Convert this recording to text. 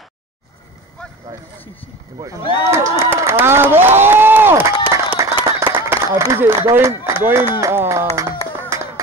¡Vamos! I appreciate going.